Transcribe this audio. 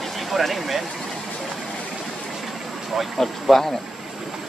ជីគូអានេះមិនមែន អត់ច្បាស់នេះ។